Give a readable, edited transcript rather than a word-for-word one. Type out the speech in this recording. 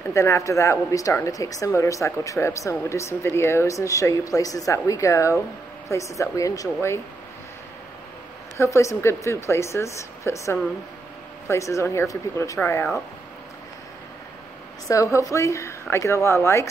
And then after that, we'll be starting to take some motorcycle trips, and we'll do some videos and show you places that we go, places that we enjoy. Hopefully some good food places. Put some places on here for people to try out. So hopefully I get a lot of likes.